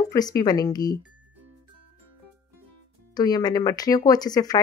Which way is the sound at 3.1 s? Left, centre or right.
Centre.